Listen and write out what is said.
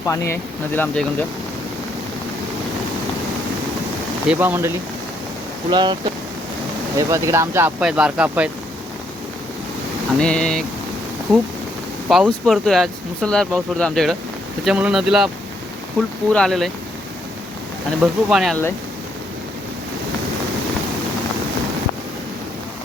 पाणी आहे नदीला आमच्या इकडच्या. हे पहा मंडळी, पुला. हे पहा, तिकडे आमच्या आप्पा आहेत, बारका आप्पा आहेत. आणि खूप पाऊस पडतोय आज, मुसळधार पाऊस पडतोय आमच्या इकडं. त्याच्यामुळं नदीला फुल पूर आलेला आहे आणि भरपूर पाणी आलेलं आहे.